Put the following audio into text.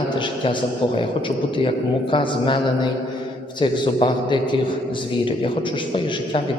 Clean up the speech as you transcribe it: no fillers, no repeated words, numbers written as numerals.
Життя за Бога. Я хочу бути як мука, змелений в цих зубах диких звірів. Я хочу своє життя.